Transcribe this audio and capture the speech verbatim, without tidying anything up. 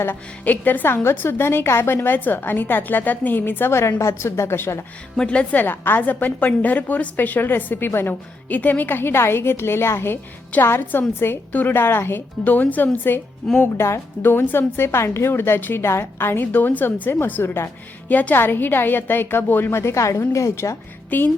एकतर सांगत सुद्धा नाही काय बनवायचं आणि त्यातल्या त्यात नेहमीचा वरण भात सुद्धा कशाला. म्हटलं चला, आज आपण पंढरपूर स्पेशल रेसिपी बनवू. इथे मी काही डाळी घेतलेल्या आहे. चार चमचे तूर डाळ आहे, दोन चमचे मूग डाळ, दोन चमचे पांढरी उडदाची डाळ आणि दोन चमचे मसूर डाळ. या चारही डाळी आता एका बोलमध्ये काढून घ्यायच्या. तीन.